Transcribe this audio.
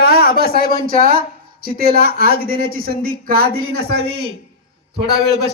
आबासाहेबांच्या चितेला आग देण्याची संधी का दिली नसावी? थोडा वेळ बस.